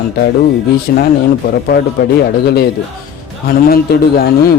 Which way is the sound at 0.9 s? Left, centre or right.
Left.